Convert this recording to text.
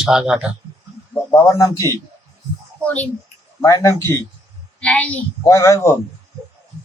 সাঘাটা। বাবার নাম কি? করিম। মায়ের নাম কি? লাইলি। কয় ভাই বোন?